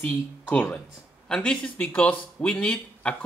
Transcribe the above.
current. And this is because we need a